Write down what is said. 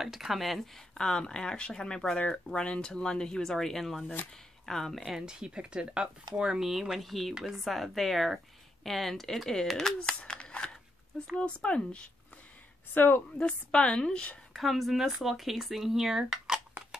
To come in. I actually had my brother run into London. He was already in London, and he picked it up for me when he was there. And it is this little sponge. So this sponge comes in this little casing here.